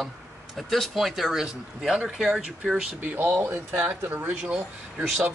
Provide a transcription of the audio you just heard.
At this point, there isn't. The undercarriage appears to be all intact and original. Your